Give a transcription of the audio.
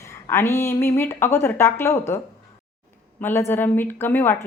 आणि मी मीठ अगोदर टाकलं होतं, मला जरा मीठ कमी वाटलं.